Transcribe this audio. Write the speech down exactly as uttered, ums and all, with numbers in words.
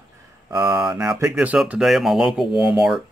Uh, now, I picked this up today at my local Walmart.